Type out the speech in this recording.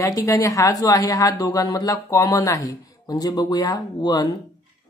या ठिकाणी हा जो आहे हा दोघांमधला कॉमन आहे, म्हणजे बघूया 1.